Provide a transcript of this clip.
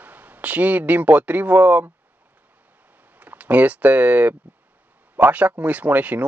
ci dimpotrivă este, așa cum îi spune și